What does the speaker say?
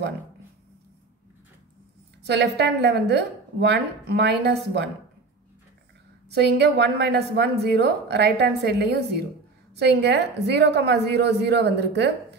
1. So left handle வந்து 1 minus 1. So இங்கே 1 minus 1 0, right hand சைட்லேயும் 0. ஸோ இங்கே 0, 0 0 வந்திருக்கு.